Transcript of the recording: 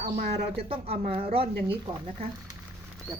เอามาเราจะต้องเอามาร่อนอย่างนี้ก่อนนะคะ อย่า